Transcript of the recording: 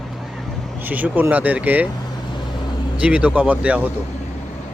শিশু কন্যাদেরকে জীবিত কবর দেওয়া হতো।